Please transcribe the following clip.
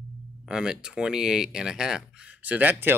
I'm at 28 and a half. So that tells